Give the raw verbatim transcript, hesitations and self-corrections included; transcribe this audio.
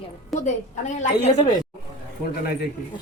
মধ্যে আমি এই ইয়ে দেবে। ফোনটা নাই দেখি।